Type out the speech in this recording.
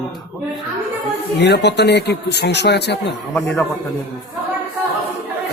নিরাপত্তা নিয়ে কি সংশয় আছে আপনার? আমার নিরাপত্তা নিয়ে কোনো।